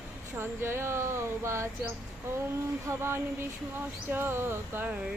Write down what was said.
Sanjay উবাচ। ওম ভবান ভীষ্মশ্চ।